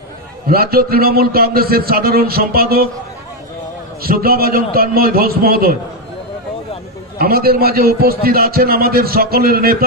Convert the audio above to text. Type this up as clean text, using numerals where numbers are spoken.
রাজ্য তৃণমূল কংগ্রেসের সাধারণ সম্পাদক শ্রদ্ধাভাজন তন্ময় ঘোষ মহোদয়। আমাদের মাঝে উপস্থিত আছেন আমাদের সকলের নেতা।